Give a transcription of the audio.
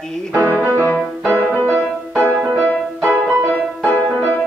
E.